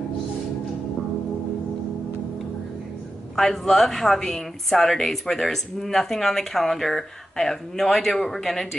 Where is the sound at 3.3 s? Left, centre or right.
Centre.